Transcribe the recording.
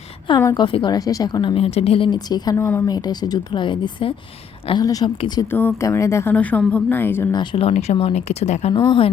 তো আমার কফি করা শেষ, এখন আমি হচ্ছে ঢেলে নিচ্ছি। এখানেও আমার মেয়েটা এসে যুদ্ধ লাগাই দিচ্ছে। আসলে সব কিছু তো ক্যামেরায় দেখানো সম্ভব না, এই জন্য আসলে অনেক সময় অনেক কিছু দেখানোও হয়।